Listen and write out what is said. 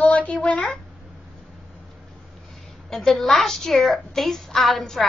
The lucky winner. And then last year, these items were